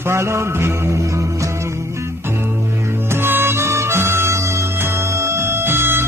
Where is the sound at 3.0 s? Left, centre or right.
Right.